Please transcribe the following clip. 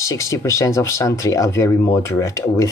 60% of santri are very moderate, with